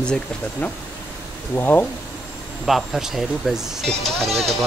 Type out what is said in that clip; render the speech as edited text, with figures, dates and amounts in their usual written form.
የሚዘቅጥበት ነው። ውሃው በ upper side ኡ በዚህ settle ካደረገ በኋላ።